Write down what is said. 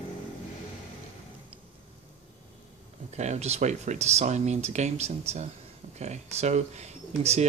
Okay, I'll just wait for it to sign me into GameCenter. Okay, so you can see